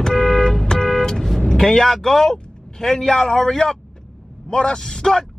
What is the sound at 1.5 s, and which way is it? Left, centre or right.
Speech, centre.